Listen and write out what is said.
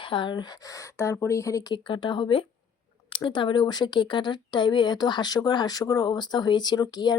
আর তারপরে এখানে কেক কাটা হবে। তারপরে অবশ্যই কেক কাটার টাইমে এত হাস্যকর হাস্যকর অবস্থা হয়েছিল কি আর।